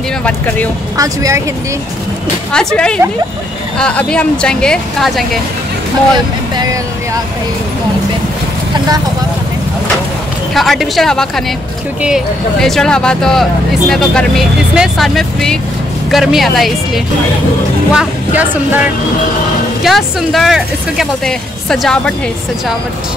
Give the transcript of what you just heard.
हिंदी में बात कर रही हूँ। आज we are Hindi. आज we are Hindi. अभी हम जाएंगे, कहाँ जाएंगे? मॉल, इम्पेरियल या कहीं मॉल पे ठंडा हवा खाने। हाँ, आर्टिफिशियल हवा खाने, क्योंकि नेचुरल हवा तो इसमें तो गर्मी, इसमें साथ में फ्री गर्मी आता है इसलिए। वाह क्या सुंदर, क्या सुंदर, इसको क्या बोलते हैं, सजावट है, सजावट।